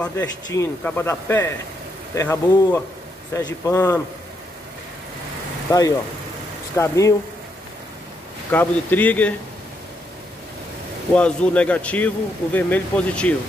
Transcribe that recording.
Nordestino, Caba da Pé, Terra Boa, Sergipano. Tá aí, ó, os cabinhos, cabo de trigger, o azul negativo, o vermelho positivo.